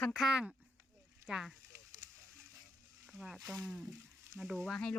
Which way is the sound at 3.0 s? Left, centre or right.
Centre.